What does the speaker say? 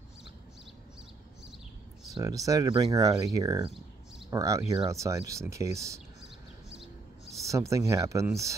So I decided to bring her out of here, or out here outside, just in case something happens.